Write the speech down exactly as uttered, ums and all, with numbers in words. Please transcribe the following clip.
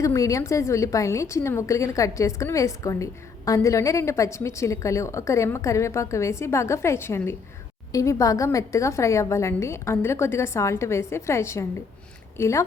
Medium size ఉల్లిపాయల్ని చిన్న ముక్కలు కింద కట్ చేసుకుని వేసుకోండి. అందులోనే రెండు పచ్చిమిర్చి చిలుకలు, ఒక రెమ్మ కరివేపాకు వేసి బాగా ఫ్రై చేయండి. ఇవి బాగా మెత్తగా ఫ్రై అవ్వాలండి. అందులో కొద్దిగా సాల్ట్ వేసి ఫ్రై చేయండి. ఇలా.